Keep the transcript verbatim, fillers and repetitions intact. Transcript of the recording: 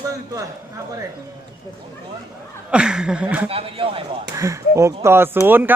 หกต่อศูนย์ครับ.